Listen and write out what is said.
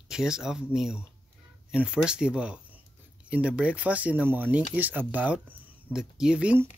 Case of meal and festival. In the breakfast in the morning is about the giving.